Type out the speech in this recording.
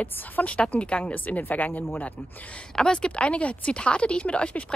Vonstatten gegangen ist in den vergangenen Monaten. Aber es gibt einige Zitate, die ich mit euch bespreche.